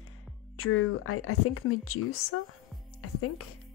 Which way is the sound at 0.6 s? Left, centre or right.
Left.